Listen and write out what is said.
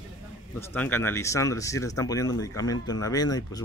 Lo están canalizando, es decir, le están poniendo medicamento en la vena y pues.